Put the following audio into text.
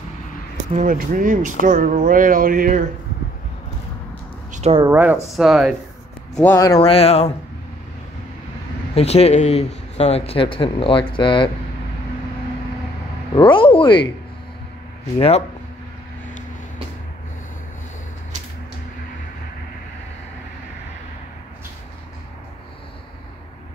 My dream started right out here. Started right outside, flying around. AKA kind of kept hitting it like that. Really? Yep.